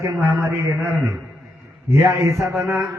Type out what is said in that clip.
महामारी येणार नाही. या हिसाबाना.